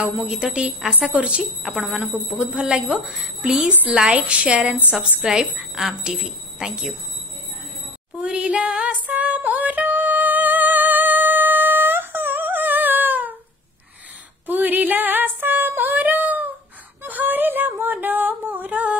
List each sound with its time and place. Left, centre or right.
0.3 s a woman's voice: centre
8.2 s a sound: right
9.2 s music: right
14.4 s female singing: right
17.0 s a sound: right
17.9 s music: right